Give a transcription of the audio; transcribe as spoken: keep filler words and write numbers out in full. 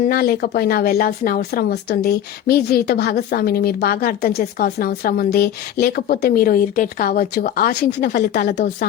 ఉన్నా లేకపోయినా వెళ్లాల్సిన అవసరం వస్తుంది. మీ జీవిత భాగస్వామిని మీరు బాగా అర్థం చేసుకోవాల్సిన అవసరం ఉంది. లేకపోతే మీరు ఇరిటేట్ కావచ్చు. ఆశించిన ఫలితాలతో.